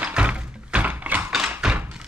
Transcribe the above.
(no speech)